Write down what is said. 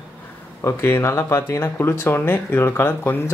Okay, நல்லா பார்த்தீங்கன்னா குளிச்ச உடனே இதோட கலர் கொஞ்சம்.